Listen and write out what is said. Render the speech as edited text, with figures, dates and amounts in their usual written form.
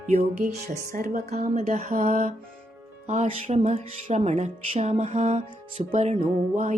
योगीशः सर्वकामदः। आश्रमः श्रमणक्षामः सुपर्णो।